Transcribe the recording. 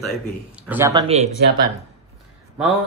Persiapan piye? Persiapan. Mau.